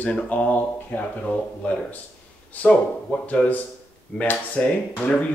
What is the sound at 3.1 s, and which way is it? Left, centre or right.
Speech, left.